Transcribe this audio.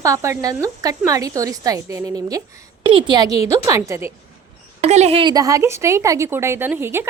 ಪಾಪಡನ್ನು cut ಮಾಡಿ ತೋರಿಸ್ತಾ ಇದ್ದೇನೆ ನಿಮಗೆ. ಈ ರೀತಿಯಾಗಿ ಇದು ಕಾಣ್ತದೆ. ಆಗಲೇ ಹೇಳಿದ ಹಾಗೆ ಸ್ಟ್ರೈಟ್ ಆಗಿ ಕೂಡ ಇದನ್ನು ಹೀಗೆ.